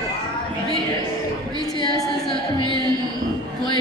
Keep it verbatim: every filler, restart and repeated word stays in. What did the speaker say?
B- B T S is a Korean boy.